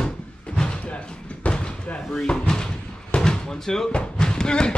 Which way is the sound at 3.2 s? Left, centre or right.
Centre.